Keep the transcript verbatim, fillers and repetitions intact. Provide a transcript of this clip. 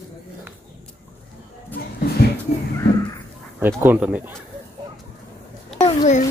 ఎక్కువ ఉంటుంది.